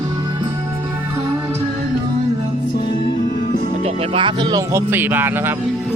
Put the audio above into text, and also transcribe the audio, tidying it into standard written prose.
กระจกไฟฟ้าขึ้นลงครบ 4 บานนะครับ